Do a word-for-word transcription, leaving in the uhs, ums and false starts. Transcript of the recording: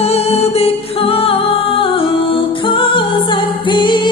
Be called, 'cause I feel.